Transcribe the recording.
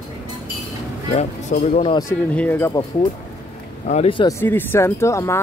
Yeah, so we're gonna sit in here, grab our food. This is a city center.